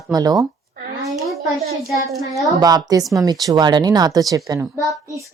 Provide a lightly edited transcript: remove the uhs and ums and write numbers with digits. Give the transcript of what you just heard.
ఆత్మలో ఆయనే పరిశుద్ధాత్మలో బాప్తిస్మమిచ్చువాడని నాతో చెప్పెను. బాప్తిస్మం.